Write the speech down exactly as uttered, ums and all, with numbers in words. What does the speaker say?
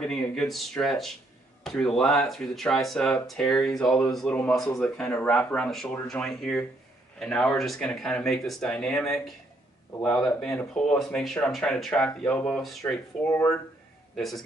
Getting a good stretch through the lat, through the tricep, teres, all those little muscles that kind of wrap around the shoulder joint here. And now we're just gonna kind of make this dynamic, allow that band to pull us, make sure I'm trying to track the elbow straight forward. This is